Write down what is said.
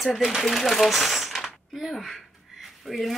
Esto es del pedido 2. Mira, porque yo no